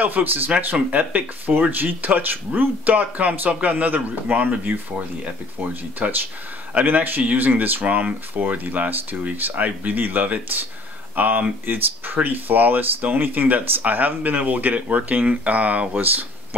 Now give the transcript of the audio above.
Hello folks, it's Max from Epic4GTouchRoot.com. So I've got another ROM review for the Epic 4G Touch. I've been actually using this ROM for the last 2 weeks. I really love it. It's pretty flawless. The only thing that's I haven't been able to get it working was